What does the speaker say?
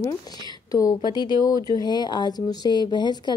हूँ। तो पतिदेव जो है आज मुझसे बहस कर।